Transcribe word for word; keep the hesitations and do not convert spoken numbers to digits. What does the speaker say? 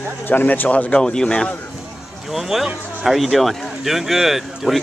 Johnny Mitchell, how's it going with you, man? Doing well. How are you doing? Doing good. What do you,